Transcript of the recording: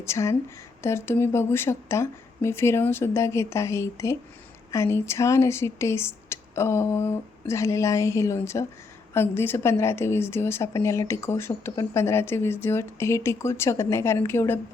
छान. तर तुम्ही बघू शकता, मी फिरवूनसुद्धा घेत आहे इथे आणि छान अशी टेस्ट झालेलं आहे हे लोणचं. अगदीच 15 ते 20 दिवस आपण याला टिकवू शकतो, पण 15 ते 20 दिवस हे टिकूच शकत नाही, कारण की एवढं.